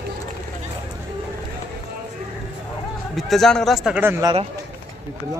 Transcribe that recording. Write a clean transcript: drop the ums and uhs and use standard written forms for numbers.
भीतर जाने का रास्ता कड़न ला रहा।